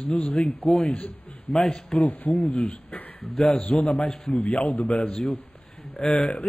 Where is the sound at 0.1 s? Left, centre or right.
Left.